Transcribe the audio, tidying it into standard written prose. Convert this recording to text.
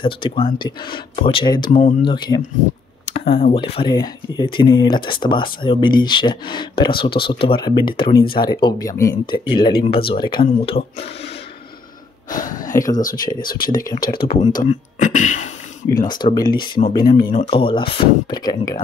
Tutti quanti. Poi c'è Edmondo che vuole fare, tiene la testa bassa e obbedisce, però sotto sotto vorrebbe detronizzare ovviamente l'invasore Canuto. E cosa succede? Succede che a un certo punto il nostro bellissimo beniamino Olaf, perché è un grande